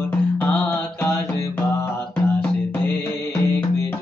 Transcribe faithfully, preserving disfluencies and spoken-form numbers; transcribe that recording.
আকাশ বাতাস দেখবে।